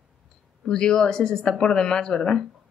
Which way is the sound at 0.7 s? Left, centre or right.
Centre.